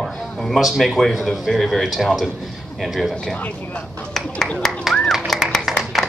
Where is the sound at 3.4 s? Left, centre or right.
Left.